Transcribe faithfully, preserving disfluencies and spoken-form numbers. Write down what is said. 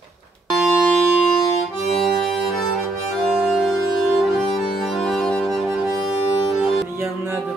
Il y en a de